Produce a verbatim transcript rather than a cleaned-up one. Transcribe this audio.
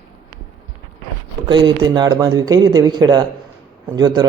કઈ રીતે નાળ બાંધવી, કઈ રીતે વિખેડા જોતરવા.